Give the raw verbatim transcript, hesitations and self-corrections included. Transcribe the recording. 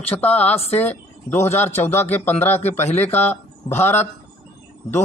स्वच्छता आज से दो हज़ार चौदह के पंद्रह के पहले का भारत। दो।